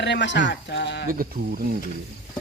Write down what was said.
Mas Ada. Iki keduren iki.